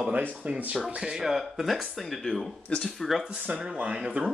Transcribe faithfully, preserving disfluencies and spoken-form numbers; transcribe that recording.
A nice clean surface. Okay, uh, the next thing to do is to figure out the center line of the room.